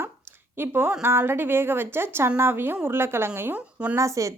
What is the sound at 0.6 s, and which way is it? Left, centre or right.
A woman's voice, right.